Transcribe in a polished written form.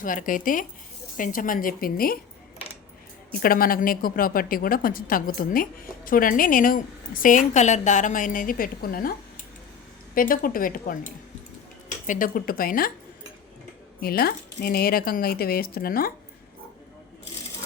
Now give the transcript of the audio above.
వరకు అయితే పెంచమని చెప్పింది. ఇక్కడ మనకు నెక్ ప్రాపర్టీ కూడా కొంచెం తగ్గుతుంది. చూడండి, నేను సేమ్ కలర్ దారం అనేది పెట్టుకున్నాను. పెద్ద కుట్టు పెట్టుకోండి. పెద్ద కుట్టు పైన ఇలా నేను ఏ రకంగా అయితే వేస్తున్నానో.